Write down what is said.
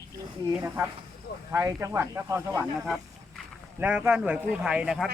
อีนะครับ ภัยจังหวัดนครสวรรค์นะครับ แล้วก็หน่วยกู้ภัยนะครับ